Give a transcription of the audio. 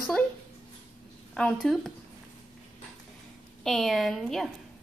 On tube. And yeah.